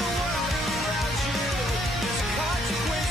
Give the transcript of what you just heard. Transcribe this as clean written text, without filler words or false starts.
World around you. There's a consequence.